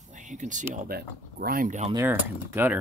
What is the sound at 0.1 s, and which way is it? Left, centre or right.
Speech, right.